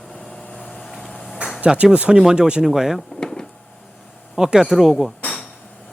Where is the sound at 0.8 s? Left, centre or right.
Centre.